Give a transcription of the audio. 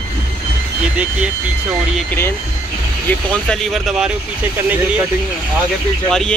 ये देखिए पीछे हो रही है क्रेन। ये कौन सा लीवर दबा रहे हो पीछे करने के लिए? कटिंग आगे पीछे। और ये।